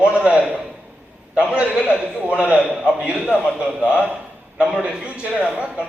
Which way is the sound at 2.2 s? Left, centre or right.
Right.